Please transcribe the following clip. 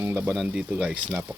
Labanan dito, guys.